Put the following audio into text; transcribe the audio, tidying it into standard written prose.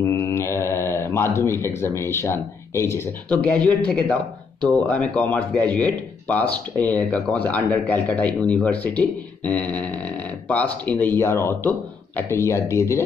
মাধ্যমিক examination, HS. তো graduate থেকে দাও। তো আমি commerce graduate passed commerce under Calcutta University, passed in the year অত একটা ইয়ার দিয়ে দিলে।